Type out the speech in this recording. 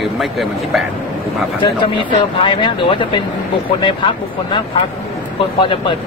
ไม่เกินวันที่ 8 กุมภาพันธ์ จะมีเซอร์ไพรส์ไหมหรือว่าจะเป็นบุคคลในพรรคบุคคลนอกพรรคคนพอจะเปิด